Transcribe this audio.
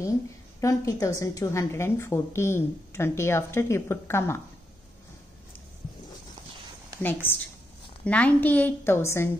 20,214. 20 after you put comma. Next, 98,000.